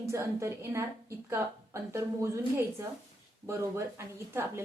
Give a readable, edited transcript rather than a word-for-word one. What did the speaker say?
Inch अंतर येणार, इतका अंतर मोजून घ्यायचं बरोबर. आणि इथं आपल्याला.